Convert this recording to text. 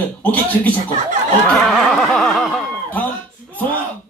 오케이, 김기철 거. 오케이. 다음, 손.